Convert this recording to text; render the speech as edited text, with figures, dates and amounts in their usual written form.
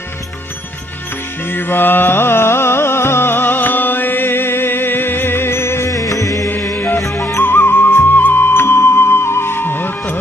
শিবায়।